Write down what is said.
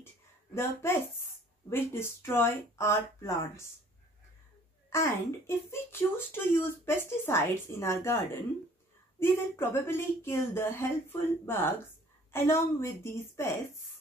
The pests which destroy our plants. And if we choose to use pesticides in our garden, we will probably kill the helpful bugs along with these pests.